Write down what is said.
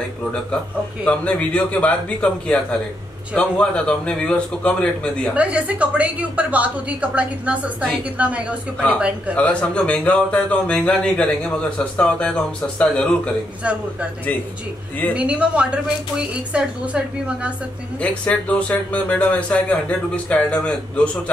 एक प्रोडक्ट का। तो हमने वीडियो के बाद भी कम किया था रेट, कम हुआ था तो हमने व्यूअर्स को कम रेट में दिया। मतलब जैसे कपड़े के ऊपर बात होती है, कपड़ा कितना सस्ता है कितना महंगा, उसके ऊपर डिपेंड करता है। अगर समझो महंगा होता है तो हम महंगा नहीं करेंगे, मगर सस्ता होता है तो हम सस्ता जरूर करेंगे। जरूर कर देंगे जी। मिनिमम ऑर्डर में कोई एक सेट दो सेट भी मंगा सकते हैं? एक सेट दो सेट में मैडम ऐसा है कि 100 रुपीज का आइटम है, 200।